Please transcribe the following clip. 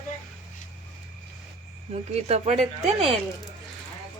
મૂકવી તો પડે જ તે ને. એટલે.